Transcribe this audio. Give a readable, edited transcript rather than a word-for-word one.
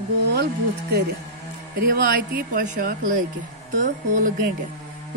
گول بُتھ کٔرِتھ، رِوایتی پۄشاک لٲگِتھ تہٕ ہوٚل گٔنٛڈِتھ۔